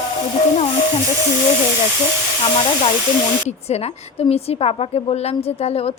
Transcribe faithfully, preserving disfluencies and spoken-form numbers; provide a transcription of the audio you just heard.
ওদিকে না অনুষ্ঠানটা শুরুও হয়ে গেছে, আমার আর বাড়িতে মন টিকছে না। তো মিষ্টির পাপাকে বললাম যে তাহলে ও।